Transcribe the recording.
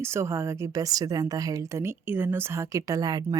So ಹಾಗಾಗಿ best ಇದೆ ಅಂತ ಹೇಳ್ತೀನಿ. ಇದನ್ನು ಸಹ ಕಿಟ್ಟಲ್ಲಿ ಆ್ಯಡ್.